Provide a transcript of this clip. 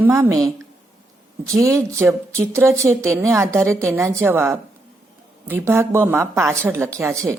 એમાં મેં જે ચિત્ર છે તેને આધારે તેના જવાબ વિભાગ બમાં પાછળ લખ્યા છે.